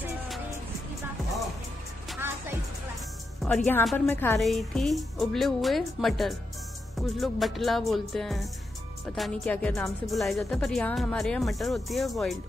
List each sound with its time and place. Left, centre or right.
2.0 s music: centre
3.4 s speech: centre